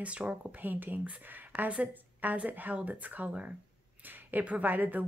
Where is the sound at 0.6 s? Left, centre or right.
Right.